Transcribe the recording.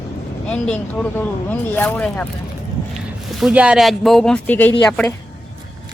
Ending. થોડું થોડું હિન્દી આવડે છે આપણે. પૂજા આજ બહુ મસ્તી કરી આપણે.